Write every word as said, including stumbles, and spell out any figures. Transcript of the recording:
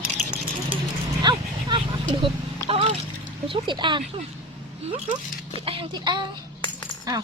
เอาเอาดูเอาเอาดูชุบติดอ่าง ติดอ่างติดอ่าง อ้าว